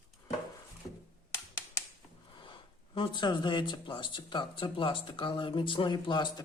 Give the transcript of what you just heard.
Ну, це, здається, пластик. Так, це пластик, але міцний пластик.